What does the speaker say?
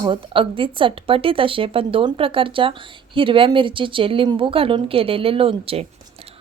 आहोत अगदी चटपटीत असे पण दोन प्रकारच्या हिरव्या मिरचीचे लिंबू घालून केलेले लोणचे.